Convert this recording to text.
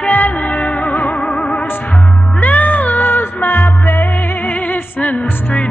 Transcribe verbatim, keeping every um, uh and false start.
Can lose, lose my Basin Street.